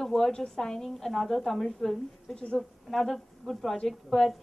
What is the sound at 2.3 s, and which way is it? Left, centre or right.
Speech, left.